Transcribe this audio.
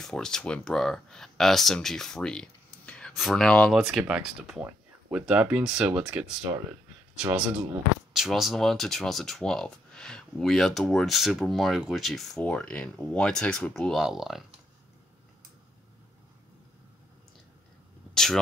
4's twin brother, SMG3. For now on, let's get back to the point. With that being said, let's get started. 2001 to 2012, we have the word Super Mario Luigi 4 in white text with blue outline.